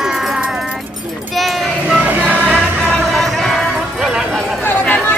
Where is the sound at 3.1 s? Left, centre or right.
Centre.